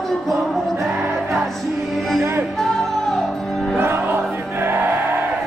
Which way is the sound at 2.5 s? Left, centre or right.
Centre.